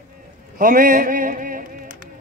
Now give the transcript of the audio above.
हमें।